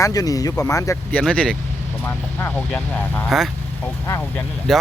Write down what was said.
านอยู่นี่อยู่ประมาณจักเดือนนึงที่เด็ก ประมาณ5-6 เดือนนี่แหละครับ ฮะ 5-6 เดือนนี่แหละ เดี๋ยว